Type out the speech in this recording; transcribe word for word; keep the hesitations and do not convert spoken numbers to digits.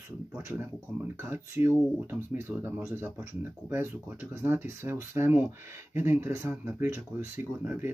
Su počeli neku komunikaciju, u tom smislu da možda započnu neku vezu, ko će ga znati, sve u svemu. Jedna interesantna priča koju sigurno je vrijedno.